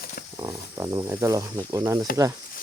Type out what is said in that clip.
Oh, paano mga idol, oh, nag-una na sila.